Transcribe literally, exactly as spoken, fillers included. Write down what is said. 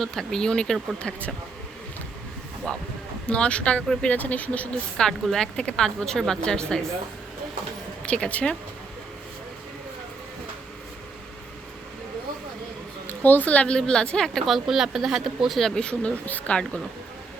থাকবে, ইউনিকের উপর থাকছে। ওয়াও, নয়শো টাকা করে পেয়ে যাচ্ছেন এই সুন্দর সুন্দর স্কার্টগুলো, এক থেকে পাঁচ বছর বাচ্চার সাইজ। ঠিক আছে, হোলসেল অ্যাভেলেবল আছে, একটা কল করলে আপনাদের হাতে পৌঁছে যাবে এই সুন্দর স্কার্টগুলো।